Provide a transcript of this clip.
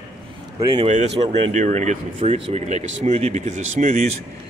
But anyway, this is what we're going to do. We're going to get some fruit so we can make a smoothie, because the smoothies